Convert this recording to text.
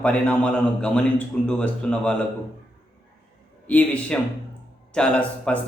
పరిణామాలను గమనించుకుంటూ వస్తున్న వాళ్లకు ఈ విషయం చాలా స్పష్టంగా.